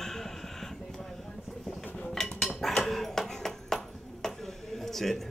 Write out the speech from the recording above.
That's it.